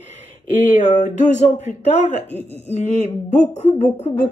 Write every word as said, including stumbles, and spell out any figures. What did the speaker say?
Et euh, deux ans plus tard, il est beaucoup, beaucoup, beaucoup.